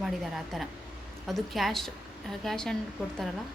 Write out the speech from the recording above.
ಮಾಡಿದ್ದಾರೆ ಆ ಥರ. ಅದು ಕ್ಯಾಶ್ ಹ್ಯಾಂಡ್ ಕೊಡ್ತಾರಲ್ಲ.